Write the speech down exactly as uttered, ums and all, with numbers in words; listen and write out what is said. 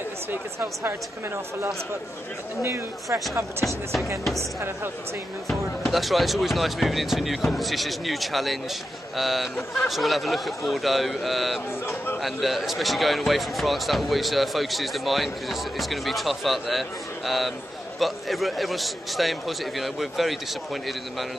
This week it's helps hard to come in off a loss, but a new, fresh competition this weekend must kind of help the team move forward. That's right, it's always nice moving into a new competition, it's a new challenge. Um, so we'll have a look at Bordeaux, um, and uh, especially going away from France, that always uh, focuses the mind because it's, it's going to be tough out there. Um, but everyone, everyone's staying positive, you know, we're very disappointed in the manner